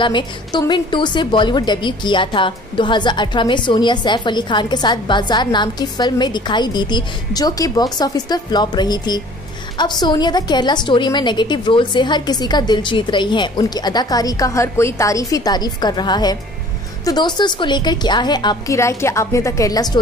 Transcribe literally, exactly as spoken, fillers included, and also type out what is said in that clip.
में तुम बिन टू से बॉलीवुड डेब्यू किया था। दो हज़ार अठारह में सोनिया सैफ अली खान के साथ बाजार नाम की फिल्म में दिखाई दी थी, जो कि बॉक्स ऑफिस पर फ्लॉप रही थी। अब सोनिया the Kerala story में नेगेटिव रोल से हर किसी का दिल जीत रही हैं। उनकी अदाकारी का हर कोई तारीफ ही तारीफ कर रहा है। तो दोस्तों, इसको लेकर क्या है आपकी राय? क्या आपने the Kerala story